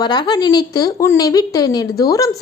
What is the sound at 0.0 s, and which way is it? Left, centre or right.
A woman's voice, centre.